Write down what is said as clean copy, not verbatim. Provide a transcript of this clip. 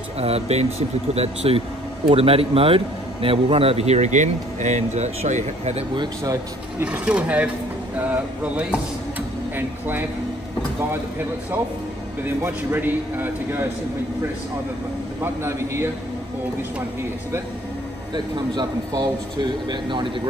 Bend, simply put that to automatic mode. Now we'll run over here again and show you how that works. So you can still have release and clamp by the pedal itself, but then once you're ready to go, simply press either the button over here or this one here. So that comes up and folds to about 90 degrees.